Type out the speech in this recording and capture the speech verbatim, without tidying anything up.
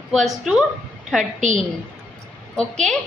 Equals to thirteen. Okay.